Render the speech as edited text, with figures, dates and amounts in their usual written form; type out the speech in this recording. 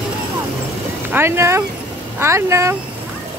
Arnav, Arnav.